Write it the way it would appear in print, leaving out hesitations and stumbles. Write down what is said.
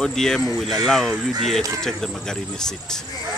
ODM will allow UDA to take the Magarini seat.